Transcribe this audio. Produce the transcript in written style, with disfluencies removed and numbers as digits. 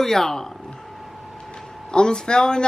Young. I'm spelling.